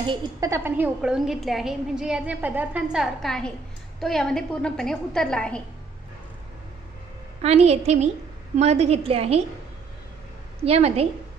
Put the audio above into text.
आहे इतपत आपण हे उकळवून घेतले आहे, म्हणजे या ज्या पदार्थांचा अर्क आहे तो यामध्ये पूर्णपणे उतरला आहे. आणि येथे मी मध घेतले आहे. यामध्ये.